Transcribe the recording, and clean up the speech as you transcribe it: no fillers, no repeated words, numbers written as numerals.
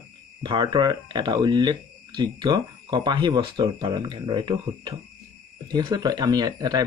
ভাৰতৰ এটা উল্লেখযোগ্য কপাহী বস্ত্ৰ উৎপাদন কেন্দ্ৰ, এইটো শুদ্ধ। ঠিক আছে, তো আমি এটাই।